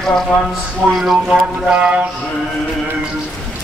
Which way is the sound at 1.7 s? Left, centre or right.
Centre.